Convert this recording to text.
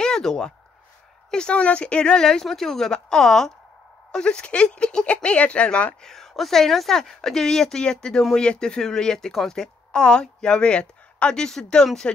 Då? Liksom, är du allergisk mot jordgubbar? Ja. Och så skriv inget mer sen, va. Och säger någon så här, du är jättedum och jätteful och jättekonstig. Ja, jag vet. Ja, du är så dum så.